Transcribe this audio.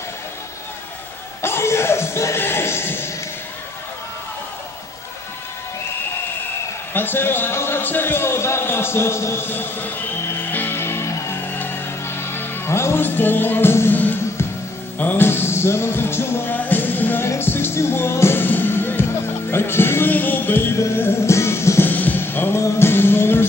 Are you finished? I'll tell you all about myself. I was born on the 7th of July, 1961. A cute little baby on my mother's.